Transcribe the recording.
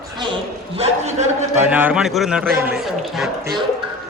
16 മണിക്കൂർ ഇന്ന ട്രെയിനിൽ എത്തി.